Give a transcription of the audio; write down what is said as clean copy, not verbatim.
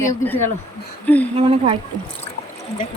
উঠে গেল। মানে খা একটু।